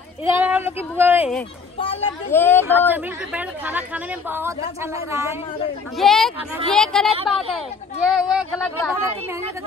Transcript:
इधर हम लोग की बुआ है। ये जमीन पे बैठ खाना खाने में बहुत अच्छा लग रहा है। ये गलत बात है, ये गलत बात है।